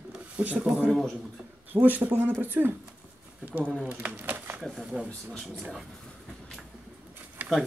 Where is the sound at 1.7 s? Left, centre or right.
Right.